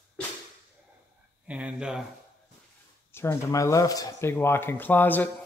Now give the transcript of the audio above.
And turn to my left, big walk-in closet.